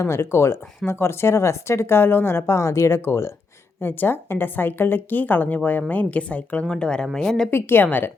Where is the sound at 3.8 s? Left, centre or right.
Left.